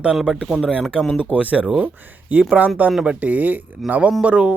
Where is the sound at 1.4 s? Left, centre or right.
Right.